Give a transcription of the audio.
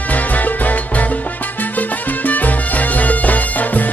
(no speech)